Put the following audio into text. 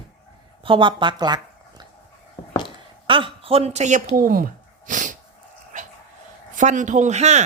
เพราะว่าปักหลัก อ่ะคนชัยภูมิ ฟันธง5